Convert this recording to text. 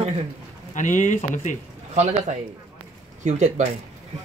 อันนี้24,000 เขาน่าจะใส่ คิว7ใบ